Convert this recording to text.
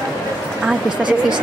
Ah, que estás aquí.